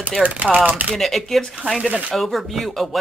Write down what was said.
There, you know, it gives kind of an overview of what